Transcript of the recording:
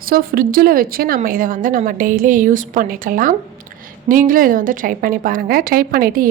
So ஃப்ரிட்ஜில் வச்சு நம்ம இதை வந்து நம்ம டெய்லி யூஸ் பண்ணிக்கலாம். நீங்களும் இதை வந்து ட்ரை பண்ணி பாருங்கள். ட்ரை பண்ணிவிட்டு